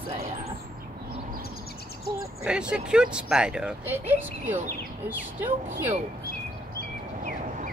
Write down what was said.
They are. It's a cute spider. It is cute. It's still cute.